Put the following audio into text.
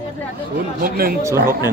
061 061.